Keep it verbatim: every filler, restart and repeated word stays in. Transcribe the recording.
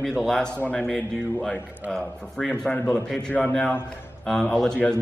Be the last one I may do like uh, for free. I'm starting to build a Patreon now. Um, I'll let you guys know.